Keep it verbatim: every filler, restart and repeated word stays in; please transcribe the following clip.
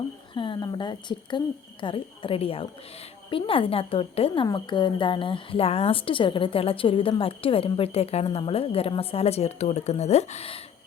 നമ്മുടെ ചിക്കൻ കറി റെഡിയാവും. പിന്നെ അതിനകത്തോട്ട് നമുക്ക് എന്താണ് ലാസ്റ്റ് ചേർക്കേണ്ടത്, തിളച്ചൊരുവിധം വറ്റി വരുമ്പോഴത്തേക്കാണ് നമ്മൾ ഗരം മസാല ചേർത്ത് കൊടുക്കുന്നത്.